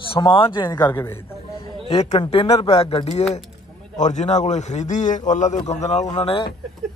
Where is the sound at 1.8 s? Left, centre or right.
Left.